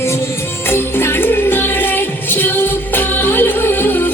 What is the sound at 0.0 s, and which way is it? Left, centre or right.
Music, left.